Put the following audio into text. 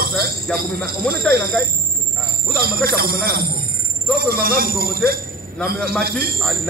Ya komema, omoni tai na ngai, ozala makasi ya komema na mokongo. To komema ngai mokongo te na mati.